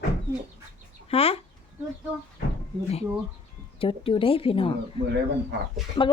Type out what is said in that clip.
ฮะ จุดอยู่ จุดอยู่เด้พี่น้อง มื้อใดวันพระ บัก